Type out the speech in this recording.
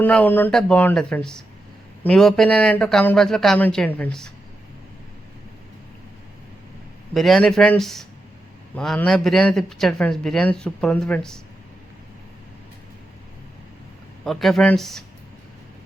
ఉండుంటే బాగుండేది ఫ్రెండ్స్. మీ ఒపీనియన్ ఏంటో కామెంట్ బాక్స్లో కామెంట్ చేయండి ఫ్రెండ్స్. బిర్యానీ ఫ్రెండ్స్, మా అన్నయ్య బిర్యానీ తెప్పించాడు ఫ్రెండ్స్. బిర్యానీ సూపర్ ఉంది friends. Okay friends.